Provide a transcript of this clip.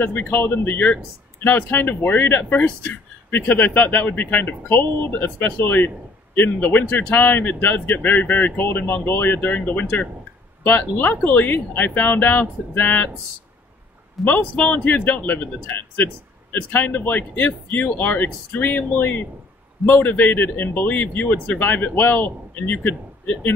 As we call them, the yurts. And I was kind of worried at first because I thought that would be kind of cold, especially in the winter time. It does get very, very cold in Mongolia during the winter. But luckily, I found out that most volunteers don't live in the tents. It's kind of like if you are extremely motivated and believe you would survive it well, and you could, in